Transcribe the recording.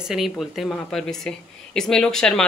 ऐसे नहीं बोलते महापर्व इसे, इसमें लोग शर्मा।